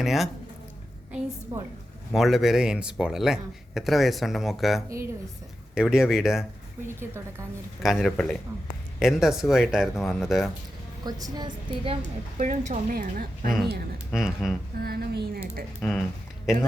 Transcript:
എങ്ങനെയാ? ഐൻസ് പോൾ. മോളുടെ പേര് എയിൻസ് പോൾ അല്ലേ? എത്ര വയസ്സുണ്ട് മോക്ക്? 7 വയസ്സ്. എവിടെയാ വീട്? വിഴിക്കത്തോട്, കാഞ്ഞിരപ്പള്ളി. കാഞ്ഞിരപ്പള്ളി. എന്ത് അസുഖമായിട്ടായിരുന്നു വന്നത്? കൊച്ചിന് സ്ഥിരം എപ്പോഴും ചുമയാണ്, പനിയാണ്. അതാണ് മെയിനായിട്ട്. എന്ന്.